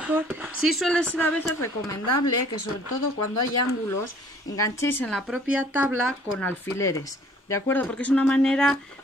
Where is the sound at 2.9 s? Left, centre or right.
Left.